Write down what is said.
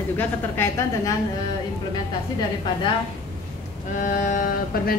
Juga keterkaitan dengan implementasi daripada Permen.